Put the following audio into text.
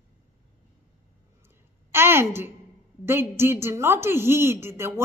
And they did not heed the